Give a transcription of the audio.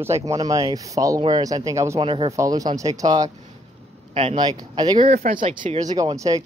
Was like one of my followers. I think I was one of her followers on TikTok. And like, I think we were friends like 2 years ago on TikTok.